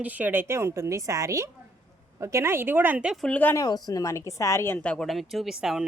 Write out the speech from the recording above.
Shade అయితే ఉంటుంది శారీ. ఓకేనా? ఇది కూడా అంతే, ఫుల్గానే వస్తుంది మనకి శారీ అంతా కూడా. మీకు చూపిస్తా ఉన్నాను.